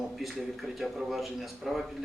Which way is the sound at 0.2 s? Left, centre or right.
Centre.